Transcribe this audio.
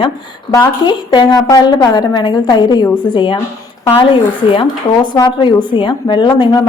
ബാക്കി തേങ്ങാപ്പാലിന് പകരം വേണമെങ്കിൽ തൈര് യൂസ് ചെയ്യാം, പാല് യൂസ് ചെയ്യാം, rose water use ചെയ്യാം. വെള്ളം നിങ്ങൾ